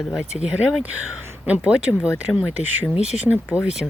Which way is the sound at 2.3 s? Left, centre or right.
Centre.